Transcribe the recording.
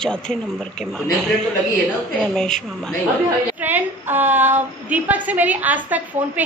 चौथे नंबर के मामा। Name plate तो लगी है ना? रमेश मामा। फ्रेंड, दीपक से मेरी आज तक फ़ोन पे।